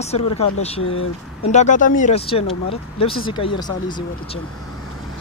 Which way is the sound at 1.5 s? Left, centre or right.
Left.